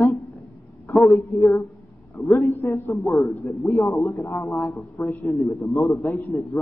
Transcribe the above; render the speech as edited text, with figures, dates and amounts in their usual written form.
Think Kohlepp here really says some words that we ought to look at our life afresh and anew, at the motivation that